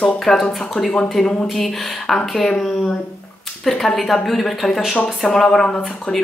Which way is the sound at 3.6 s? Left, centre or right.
Centre.